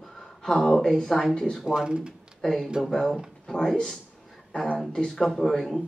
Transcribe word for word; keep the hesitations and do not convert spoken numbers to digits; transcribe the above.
How a scientist won a Nobel Prize and discovering.